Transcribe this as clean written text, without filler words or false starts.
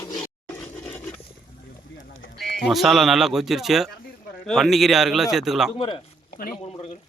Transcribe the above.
மசாலா நல்லா கொதிச்சிருச்சு. பன்னிக்கறி 6 கிலோ சேர்த்துக்கலாம்.